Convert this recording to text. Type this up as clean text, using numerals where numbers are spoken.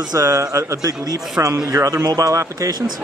Was a big leap from your other mobile applications?